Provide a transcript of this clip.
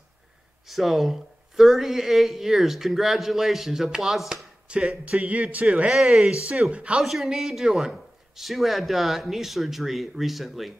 So 38 years. Congratulations. Applause to you too. Hey, Sue, how's your knee doing? Sue had knee surgery recently.